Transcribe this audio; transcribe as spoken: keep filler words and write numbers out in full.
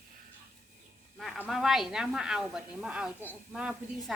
มาเอามาไว้นะมาเอาบัดนี้มาเอาจะมาผู้ที่